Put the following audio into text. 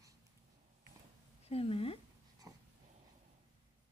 ใช่ไหม